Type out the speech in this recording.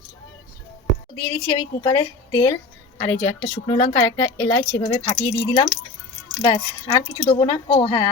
দিয়ে দিচ্ছি আমি কুকারে তেল, আর এই যে একটা শুকনো লঙ্কা আর একটা এলাচ এভাবে ফাটিয়ে দিয়ে দিলাম, ব্যাস আর কিছু দেবো না। ও হ্যাঁ,